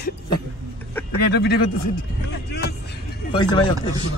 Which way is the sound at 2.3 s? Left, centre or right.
Left.